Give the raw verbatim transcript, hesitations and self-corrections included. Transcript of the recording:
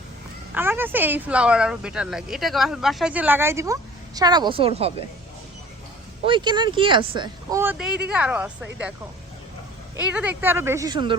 আমার কাছে এই ফ্লাওয়ার আরো বেটার লাগে। এটা বাসায় যে লাগাই দিব, সারা বছর হবে। ওই কেনার কি আছে? ও, এইদিকে আরো আছে, এই দেখো, এইটা দেখতে আরো বেশি সুন্দর।